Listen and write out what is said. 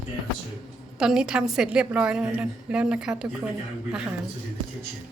Down to ตอนนี้ทำเสร็จเรียบร้อยแล้วนะคะทุกคนอาหาร To do the kitchen.